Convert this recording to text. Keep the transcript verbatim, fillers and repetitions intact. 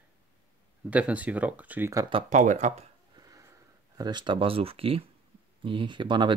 Defensive Rock, czyli karta Power Up. Reszta bazówki. I chyba nawet